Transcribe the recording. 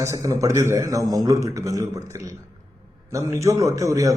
ಶಾಸಕನ ಪಡೆದಿದ್ರೆ ನಾವು ಮಂಗಳೂರು ಬಿಟ್ಟು ಬೆಂಗಳೂರು ಬರ್ತಿರ್ಲಿಲ್ಲ. ನಮ್ಗೆ ನಿಜವಾಗ್ಲೂ ಹೊಟ್ಟೆ ಉರಿಯಾಗ.